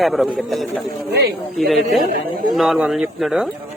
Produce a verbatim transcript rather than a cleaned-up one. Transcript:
యాభై రూపాయలకి ఇస్తాడంట. ఇదైతే నాలుగు వందలు చెప్తున్నాడు.